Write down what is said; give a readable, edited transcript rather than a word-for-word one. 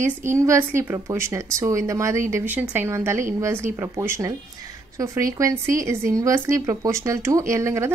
Is inversely proportional. So இந்த மாதிரி division sign வந்தாலே inversely proportional. So frequency is inversely proportional to எல்லுங்கிறது.